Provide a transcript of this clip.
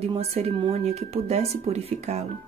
De uma cerimônia que pudesse purificá-lo.